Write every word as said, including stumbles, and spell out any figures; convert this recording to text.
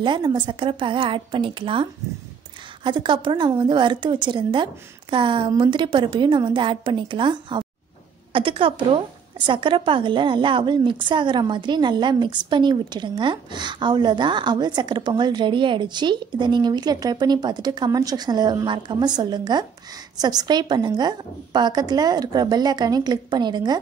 நம்ம சர்க்கரை பாகை ஆட் பண்ணிக்கலாம். அதுக்கப்புறம் நம்ம வந்து வறுத்து வச்சுருந்த முந்திரி பருப்பையும் நம்ம வந்து ஆட் பண்ணிக்கலாம். அதுக்கப்புறம் சர்க்கரை பாகில் நல்லா அவல் மிக்ஸ் ஆகிற மாதிரி நல்லா மிக்ஸ் பண்ணி விட்டுடுங்க. அவ்வளோதான், அவல் சர்க்கரை பொங்கல் ரெடி ஆகிடுச்சி. இதை நீங்கள் வீட்டில் ட்ரை பண்ணி பார்த்துட்டு கமெண்ட் செக்ஷனில் மறக்காமல் சொல்லுங்கள். சப்ஸ்கிரைப் பண்ணுங்கள். பக்கத்தில் இருக்கிற பெல் ஐக்கானையும் கிளிக் பண்ணிவிடுங்க.